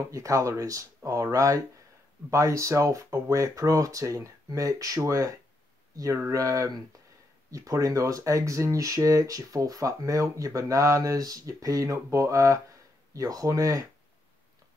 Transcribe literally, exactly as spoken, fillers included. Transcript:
Up your calories, all right? Buy yourself a whey protein. Make sure you're um, you're putting those eggs in your shakes, your full fat milk, your bananas, your peanut butter, your honey.